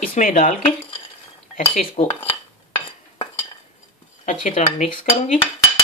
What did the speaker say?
इसमें डाल के ऐसे इसको अच्छी तरह मिक्स करूंगी।